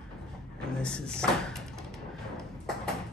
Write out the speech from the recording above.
And this is